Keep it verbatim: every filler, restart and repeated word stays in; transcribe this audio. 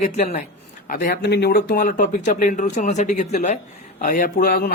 घेतलेला नाही. आता ह्यातनं मी निवडक तुम्हाला टॉपिकच्या आपल्या इंट्रोडक्शन होण्यासाठी घेतलेलो आहे. यापुढे अजून.